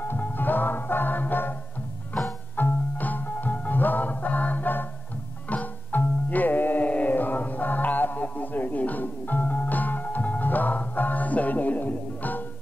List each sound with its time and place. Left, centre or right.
0.0 s music: left